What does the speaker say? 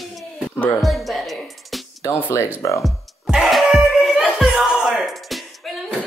Bruh. Mine look better. Don't flex, bro. Hey, that shit hard. Wait, let me see.